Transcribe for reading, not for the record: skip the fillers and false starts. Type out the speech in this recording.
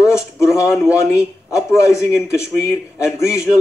Post-Burhan Wani uprising in Kashmir and regional